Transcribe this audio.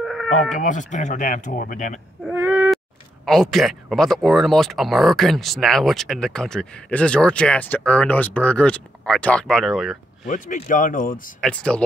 Okay, let's just finish our damn tour, but damn it. Okay, we're about to order the most American sandwich in the country. This is your chance to earn those burgers I talked about earlier. What's McDonald's? It's the